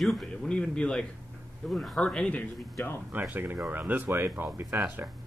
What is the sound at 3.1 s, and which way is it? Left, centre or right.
Speech, right.